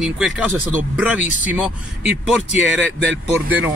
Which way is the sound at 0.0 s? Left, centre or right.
Centre.